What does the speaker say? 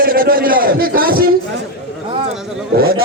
Kasim.